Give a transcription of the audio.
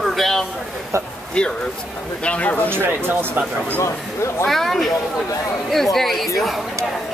Down here. Down here. Trey, tell us about the race. It was very easy.